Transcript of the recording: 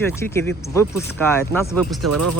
Тільки випускають. Нас випустили. Ми.